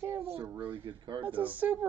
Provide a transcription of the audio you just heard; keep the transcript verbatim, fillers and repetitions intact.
Campbell. It's a really good card, though. That's a super.